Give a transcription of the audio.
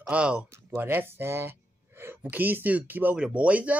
Oh, well, that's sad. Well, can you still keep up with the boys, though?